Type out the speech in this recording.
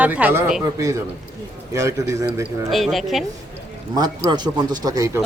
Colour আপনারা পেয়ে যাবেন। এই আরেকটা ডিজাইন দেখে নেন। এই দেখেন, মাত্র 850 টাকা এটাও।